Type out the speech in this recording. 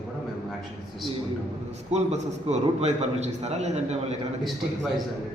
కూడా మేము యాక్షన్ తీసుకుంటాము. స్కూల్ బస్సెస్కు route wise permission ఇస్తారా, లేదంటే వాళ్ళు ఎక్కడైనా? డిస్టిక్ వైజ్ అండి.